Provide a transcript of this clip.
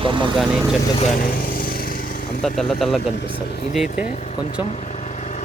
కొమ్మకు కానీ చెట్టుకు కానీ అంతా తెల్ల తెల్లగా కనిపిస్తుంది. ఇదైతే కొంచెం.